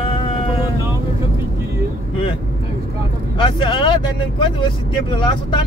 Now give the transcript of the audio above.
Ele falou, não, eu já pedi ele. Aí os carros tá vendidos. Enquanto esse tempo lá só tá.